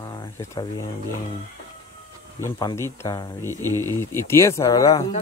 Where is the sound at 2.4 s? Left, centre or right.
Centre.